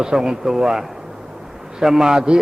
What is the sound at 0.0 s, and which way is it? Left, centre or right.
A man's voice, centre.